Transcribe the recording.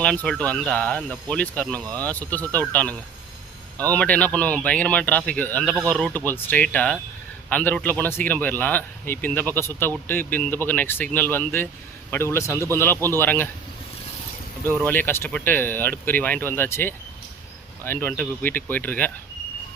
வாங்கலான்னு சொல்லிட்டு வந்தால் இந்த போலீஸ்காரனுங்க சுத்த சுத்த விட்டானுங்க. அவங்க மட்டும் என்ன பண்ணுவாங்க, பயங்கரமான டிராஃபிக். அந்த பக்கம் ஒரு ரூட்டு போகுது ஸ்ட்ரைட்டாக, அந்த ரூட்டில் போனால் சீக்கிரம் போயிடலாம். இப்போ இந்த பக்கம் சுத்த விட்டு இப்படி இந்த பக்கம் நெக்ஸ்ட் சிக்னல் வந்து மறுபடியும் உள்ள சந்து பந்தெல்லாம் பூந்து வராங்க. அப்படியே ஒரு வழியாக கஷ்டப்பட்டு அடுப்பு கறி வாங்கிட்டு வந்தாச்சு. வாங்கிட்டு வந்துட்டு இப்போ வீட்டுக்கு போயிட்டுருக்கேன்.